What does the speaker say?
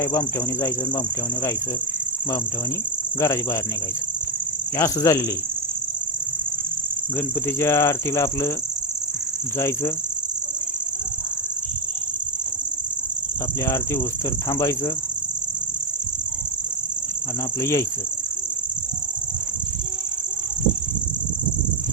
बामठ्यावानी जायचं आणि बामठ्यावानी राहायचं, बामठ्यावानी घराच्या बाहेर निघायचं, हे असं झालेलं आहे. गणपतीच्या आरतीला आपलं जायचं, आपल्या आरती होस तर थांबायचं आणि आपलं यायचं.